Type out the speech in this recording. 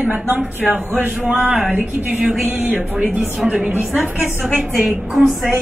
Maintenant que tu as rejoint l'équipe du jury pour l'édition 2019, quels seraient tes conseils?